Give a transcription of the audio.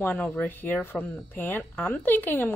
One over here from the pan. I'm thinking I'm